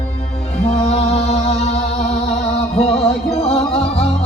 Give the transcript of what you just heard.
ข้าขอยอ